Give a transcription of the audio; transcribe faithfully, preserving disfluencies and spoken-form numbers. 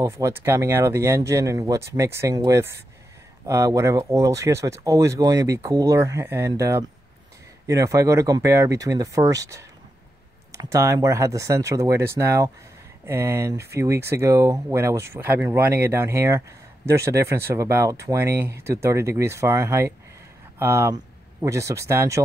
Of what's coming out of the engine and what's mixing with uh, whatever oils here. So it's always going to be cooler. And uh, you know, if I go to compare between the first time where I had the sensor the way it is now and a few weeks ago when I was having running it down here, there's a difference of about twenty to thirty degrees Fahrenheit, um, which is substantial.